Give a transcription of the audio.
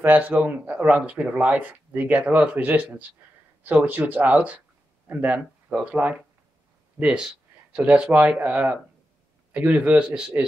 Fast going around the speed of light, they get a lot of resistance. So it shoots out and then goes like this. So that's why a universe is